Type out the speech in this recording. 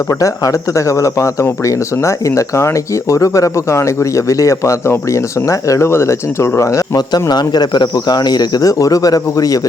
அடுத்த தகவலை பார்த்தோம் அப்படின்னு சொன்னால் இந்த காணிக்கு ஒரு பிறப்பு காணிக்குரிய விலையை பார்த்தோம் அப்படின்னு சொன்னால் 70 லட்சம் சொல்கிறாங்க. மொத்தம் 4.5 பிறப்பு காணி இருக்குது. ஒரு பிறப்புக்குரிய